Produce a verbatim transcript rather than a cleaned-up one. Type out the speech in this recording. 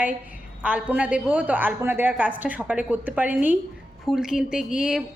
আলপনা দেবো, তো আলপনা দেওয়ার কাজটা সকালে করতে পারিনি, ফুল কিনতে গিয়ে।